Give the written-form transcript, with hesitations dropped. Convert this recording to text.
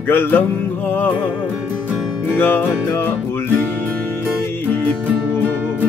Galamhan nga naulipon.